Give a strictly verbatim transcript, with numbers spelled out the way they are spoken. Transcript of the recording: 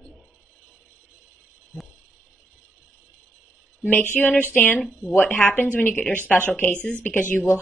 Make sure you understand what happens when you get your special cases, because you will